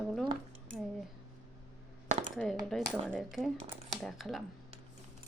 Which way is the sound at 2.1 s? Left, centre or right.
Right.